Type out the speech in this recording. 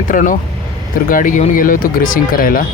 मित्रांनो, तर गाडी घेऊन गेलो होतो ग्रीसिंग करायला.